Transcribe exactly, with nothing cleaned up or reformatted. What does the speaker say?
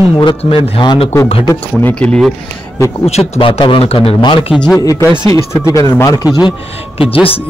मुहूर्त में ध्यान को घटित होने के लिए एक उचित वातावरण का निर्माण कीजिए, एक ऐसी स्थिति का निर्माण कीजिए कि जिस।